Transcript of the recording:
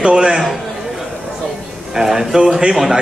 都咧都希望大。